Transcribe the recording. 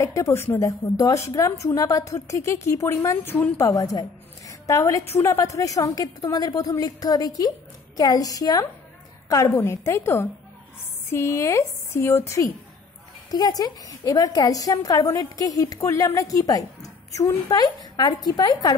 একটা প্রশ্ন দেখো, 10 গ্রাম চুনা পাথর থেকে কি পরিমাণ চুন পাওয়া যায়? তাহলে চুনা পাথরের সংকেত তোমাদের প্রথম লিখতে হবে কি? ক্যালসিয়াম কার্বনেট, তাই তো? CaCO3, ঠিক আছে। এবার ক্যালসিয়াম কার্বনেটকে হিট করলে আমরা কি পাই? চুন পাই। আর কি পাই?